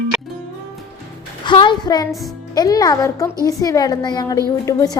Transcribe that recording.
Hi friends, എല്ലാവർക്കും easy world എന്ന ഞങ്ങളുടെ യൂട്യൂബ്.